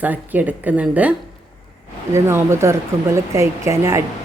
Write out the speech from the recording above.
ആക്കി എടുക്കുന്നുണ്ട്. ഇത് നോമ്പ് തുറക്കുമ്പോൾ കഴിക്കാൻ.